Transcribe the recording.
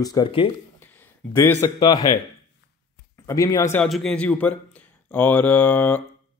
करके दे सकता है। अभी हम यहाँ से आ चुके हैं जी ऊपर और।